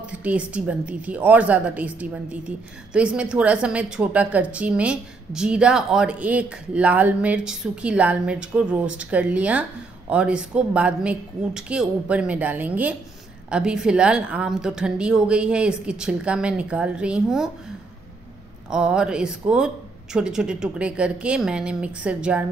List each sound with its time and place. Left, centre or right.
0.0 s a woman's voice: centre
18.7 s a woman's voice: centre